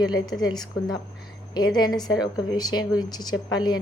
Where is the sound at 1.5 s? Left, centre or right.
Centre.